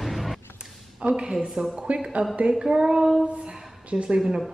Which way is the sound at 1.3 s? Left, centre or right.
Centre.